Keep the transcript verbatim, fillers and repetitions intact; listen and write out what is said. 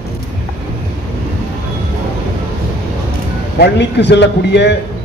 பள்ளிக்கு செல்லக்கூடிய.